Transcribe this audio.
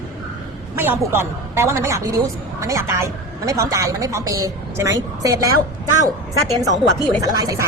ไม่ยอมผุกร่อน แปลว่ามันไม่อยาก reduce มันไม่อยากจ่าย มันไม่พร้อมจ่าย มันไม่พร้อมเปย์ใช่ไหมเสร็จแล้วเจ้า Zn 2บวกที่อยู่ในสารละลายใสๆ